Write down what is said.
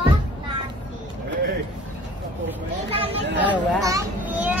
Oh, wow.